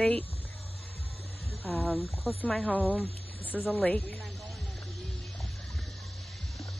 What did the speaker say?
Close to my home. This is a lake.